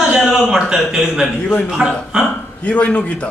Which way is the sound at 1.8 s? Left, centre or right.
Centre.